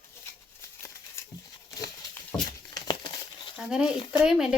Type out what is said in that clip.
അങ്ങനെ ഇത്രയും എന്റെ